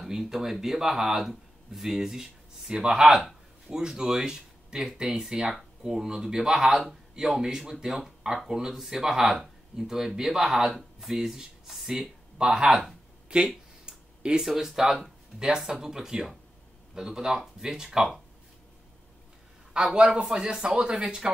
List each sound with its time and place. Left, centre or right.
0.0 s speech: centre
13.3 s speech: centre
13.8 s a sound: centre
14.4 s speech: centre
19.7 s speech: centre